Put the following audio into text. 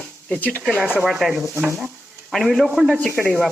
ते चिटकलं असं वाटायला होतं मला. आणि मी लोखंडाची कढई.